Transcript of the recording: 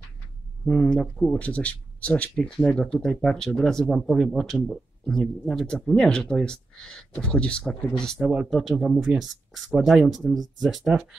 No kurczę, coś pięknego tutaj, patrzcie, od razu wam powiem o czym, bo nie, nawet zapomniałem, że to wchodzi w skład tego zestawu, ale to, o czym wam mówiłem, składając ten zestaw,